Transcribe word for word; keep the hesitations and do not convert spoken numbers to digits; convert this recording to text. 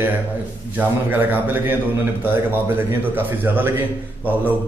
जामुन वगैरह कहाँ पे लगे हैं, तो उन्होंने बताया कि वहाँ पे लगे हैं, तो काफ़ी ज़्यादा लगे हैं। तो आप लोग।